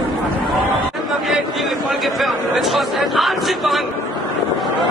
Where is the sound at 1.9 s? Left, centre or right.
Centre.